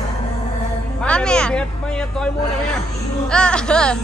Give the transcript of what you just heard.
มาแม่ เพชร มาเฮ็ดซอยหมู่นะแม่ เออ